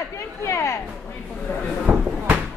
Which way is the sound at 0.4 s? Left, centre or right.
Left.